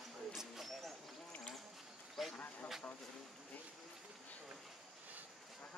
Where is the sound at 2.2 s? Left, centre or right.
Centre.